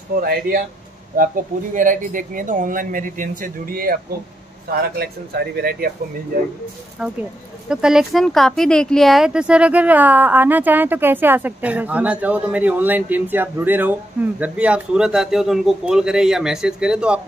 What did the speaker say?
For idea, आपको पूरी variety देखनी है तो ऑनलाइन मेरी टीम से जुड़िए, आपको सारा कलेक्शन सारी वैरायटी आपको मिल जाएगी। ओके, तो कलेक्शन काफ़ी देख लिया है। तो सर अगर आना चाहें तो कैसे आ सकते हैं कस्टमर? आना चाहो तो मेरी ऑनलाइन टीम से आप जुड़े रहो। जब भी आप सूरत आते हो तो उनको कॉल करें या मैसेज करें तो आपको।